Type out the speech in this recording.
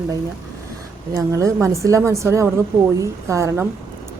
ഉണ്ടായില്ല. ഞങ്ങൾ മനസ്സില്ലാ മനസ്സോടെ അവിടുന്ന് പോയി. കാരണം